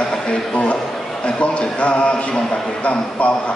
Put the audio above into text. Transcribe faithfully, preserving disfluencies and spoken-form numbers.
大家多来讲一下，希望大家当包涵。